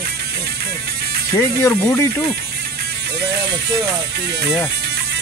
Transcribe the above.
Shake your booty too. Yeah.